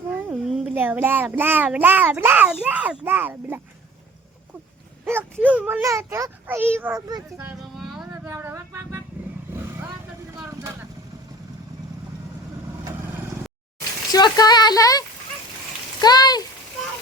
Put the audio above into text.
Blah, blah, blah, blah, blah, blah, blah, blah. Lakshmi म्हणायचं, आई बाबाचं. शिवा, काय आलंय काय?